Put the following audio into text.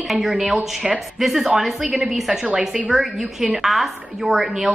and your nail chips. This is honestly gonna be such a lifesaver. You can ask your nail